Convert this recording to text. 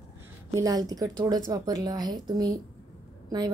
मी लाल तिखट थोडंच वापरलं आहे, तुम्ही नाही.